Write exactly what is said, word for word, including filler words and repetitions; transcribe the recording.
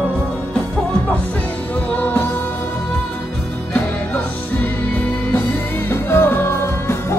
Por los siglos de los siglos.